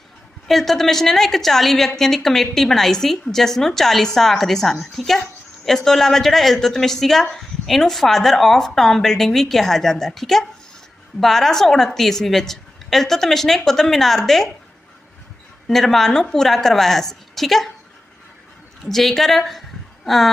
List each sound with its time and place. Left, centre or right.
0.4 s a woman's voice: centre
15.6 s a woman's voice: centre
18.9 s a woman's voice: centre